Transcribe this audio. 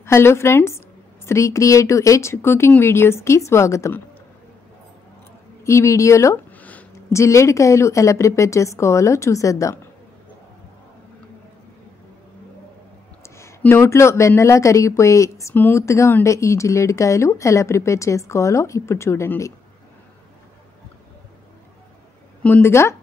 Hello friends, Sri creative H cooking వీడియోస్కి స్వాగతం. ఈ వీడియోలో జిల్లేడికాయలు ఎలా ప్రిపేర్ చేసుకోవాలో చూసేద్దాం. నోట్లో వెన్నలా కరిగిపోయే స్మూత్గా ఉండే ఈ జిల్లేడికాయలు ఎలా ప్రిపేర్ చేసుకోవాలో ఇప్పుడు చూడండి. ముందుగా